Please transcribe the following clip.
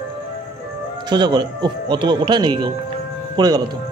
সোজা করে। ওহ, অত ওঠায় নাকি কেউ? পড়ে গেল তো।